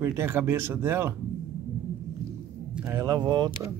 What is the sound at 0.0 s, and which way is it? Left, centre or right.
Speech, centre.